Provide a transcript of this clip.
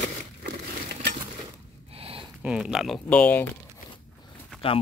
ដាក់ក្នុងដង។